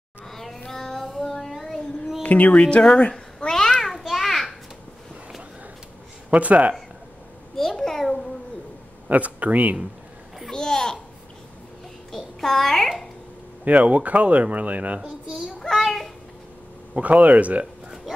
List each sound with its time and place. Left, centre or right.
0.3 s child singing: centre
2.2 s speech: left
2.6 s speech: centre
3.0 s cat: centre
4.0 s a sound: centre
6.3 s speech: right
7.5 s babbling: centre
9.1 s speech: right
10.5 s babbling: centre
12.1 s a sound: centre
13.7 s speech: right
15.0 s a sound: centre
15.6 s a sound: centre
16.9 s speech: right